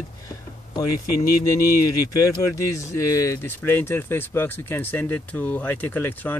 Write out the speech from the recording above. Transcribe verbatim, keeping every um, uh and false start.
Or if you need any repair for this uh, display interface box, you can send it to High-Tech Electronics.